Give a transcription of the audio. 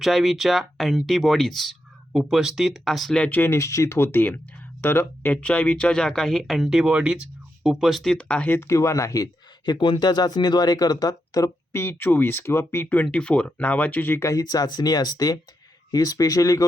HIVच्या antibodies उपस्थित असल्याचे निश्चित होते. तर HIVच्या ज्या काही अँटीबॉडीज उपस्थित आहेत किंवा नाहीत, हे कोणत्या चाचणीद्वारे करतात? तर P24 किंवा P24 नावाची जी काही चाचणी असते, ही स्पेशली.